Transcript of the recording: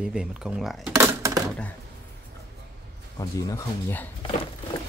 Về mất công lại tháo ra. Còn gì nữa không nhỉ?